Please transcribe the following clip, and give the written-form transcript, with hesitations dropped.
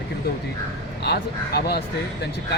कारकीर्द होती. आज आबा असते, त्यांची काय?